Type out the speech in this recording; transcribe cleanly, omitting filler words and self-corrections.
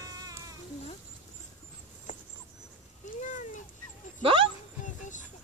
Non, mais Bon?